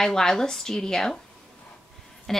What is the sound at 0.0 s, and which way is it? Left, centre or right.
Speech, centre.